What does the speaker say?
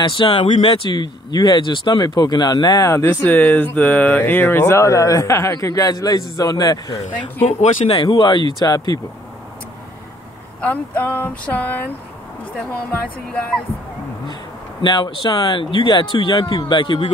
Now, Sean, we met you. You had your stomach poking out. Now, this is the end result of it. Congratulations on that. Thank you. What's your name? Who are you to our people? I'm Sean. You said who am I to you guys? Mm-hmm. Now, Sean, you got two young people back here. We